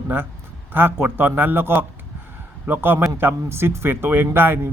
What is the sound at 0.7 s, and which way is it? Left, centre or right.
A man's voice, right.